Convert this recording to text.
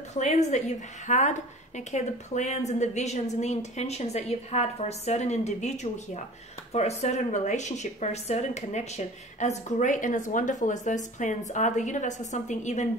Plans that you've had, okay, the plans and the visions and the intentions that you've had for a certain individual here, for a certain relationship, for a certain connection, as great and as wonderful as those plans are, the universe has something even